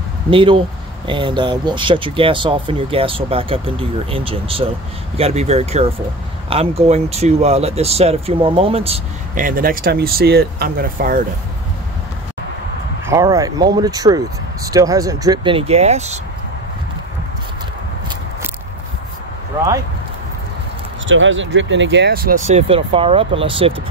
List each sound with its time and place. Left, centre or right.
0.3 s speech: right
13.0 s speech: centre
21.1 s speech: right